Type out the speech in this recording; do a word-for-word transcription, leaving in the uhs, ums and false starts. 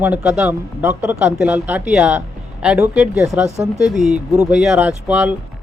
Kadam, doctor Kantilal Tatia, advocate Jasraj Sancheti, Gurubhaiya Rajpal.